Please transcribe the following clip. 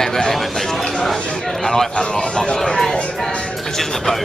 Ever, ever tasted. And I've had a lot of hot stuff. This isn't a boast.